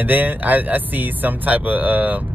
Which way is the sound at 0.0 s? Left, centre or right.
Right.